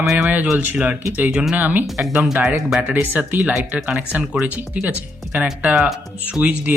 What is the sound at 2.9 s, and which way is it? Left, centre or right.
Speech, right.